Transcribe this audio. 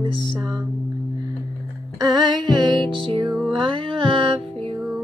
This song. I hate you, I love you.